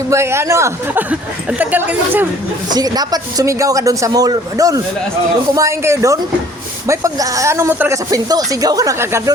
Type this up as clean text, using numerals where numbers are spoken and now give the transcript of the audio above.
Ano, ang tagal kasi dapat sumigaw ka doon sa mall. Doon, kung kumain kayo doon, may pag ano mo talaga sa pinto, sigaw ka na kagad doon.